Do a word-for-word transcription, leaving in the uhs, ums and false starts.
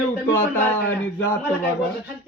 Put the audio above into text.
ठेवतो आता आणि जातो बघा.